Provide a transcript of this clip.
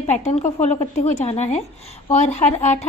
pattern को follow करते हुए जाना है और हर 8